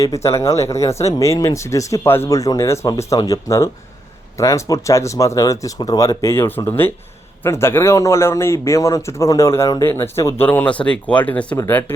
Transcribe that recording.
AP, తెలంగాణలో ఎక్కడికైనా సరే మెయిన్ మెయిన్ సిటీస్కి పాసిబిలిటీ ఉండే ఏరియాస్ పంపిస్తామని చెప్తున్నారు. ట్రాన్స్పోర్ట్ ఛార్జెస్ మాత్రం ఎవరైతే తీసుకుంటారో వారే పే చేయాల్సి ఉంటుంది. ఫ్రెండ్స్, దగ్గరగా ఉన్న వాళ్ళు ఎవరైనా ఈ భీమవరం చుట్టుపక్కల ఉండేవాళ్ళు కానివ్వండి, నచ్చితే కొంచెం దూరం ఉన్నా సరే ఈ క్వాలిటీ నచ్చితే మీరు డైరెక్ట్గా.